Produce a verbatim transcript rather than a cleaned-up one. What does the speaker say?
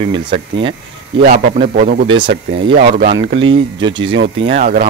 भी मिल सकती हैं। ये आप अपने पौधों को दे सकते हैं। ये ऑर्गेनिकली जो चीज़ें होती हैं, अगर हम।